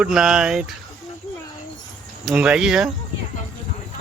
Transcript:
Good night. ઊંઘ આવી છે?